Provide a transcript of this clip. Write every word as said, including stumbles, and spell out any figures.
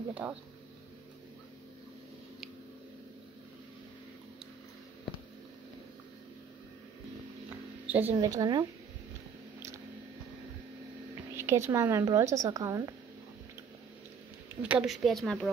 Aus. So, jetzt sind wir drin. Ich gehe jetzt mal in meinen Brawl Stars Account. Ich glaube, ich spiele jetzt mal Brawl.